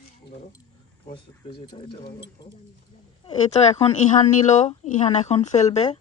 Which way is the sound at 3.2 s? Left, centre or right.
Left.